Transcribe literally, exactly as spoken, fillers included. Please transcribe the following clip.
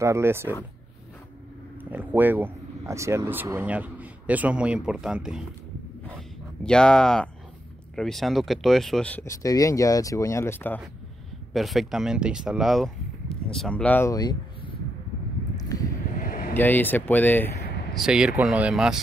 Mostrarles el, el juego axial del cigüeñal. Eso es muy importante. Ya revisando que todo eso es, esté bien, ya el cigüeñal está perfectamente instalado, ensamblado, y de ahí se puede seguir con lo demás.